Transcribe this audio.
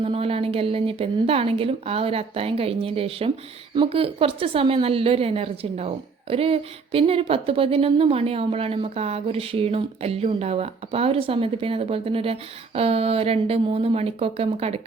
തോന്നണോലാണെങ്കിൽ അല്ല, ഇനിയിപ്പോൾ എന്താണെങ്കിലും ആ ഒരു അത്താഴം കഴിഞ്ഞതിന് ശേഷം നമുക്ക് കുറച്ച് സമയം നല്ലൊരു എനർജി ഉണ്ടാവും. പിന്നെ ഒരു 10-11 മണിയാകുമ്പോഴാണ് നമുക്ക് ആകെ ഒരു ക്ഷീണവും എല്ലാം ഉണ്ടാവുക. അപ്പോൾ ആ ഒരു സമയത്ത് പിന്നെ അതുപോലെ തന്നെ ഒരു 2-3 മണിക്കൊക്കെ നമുക്ക്.